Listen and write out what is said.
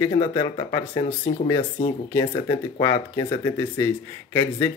Que que na tela está aparecendo 565, 574, 576? Quer dizer que